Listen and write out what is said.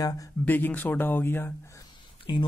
Baking soda हो गया, इनो।